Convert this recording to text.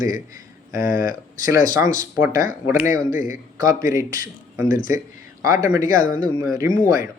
சில சாங்ஸ் போட்டேன், உடனே வந்து காப்பிரைட் வந்துடுது. ஆட்டோமேட்டிக்காக அது வந்து ரிமூவ் ஆகிடும்.